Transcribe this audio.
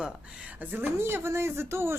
А зеленіє вона із-за того,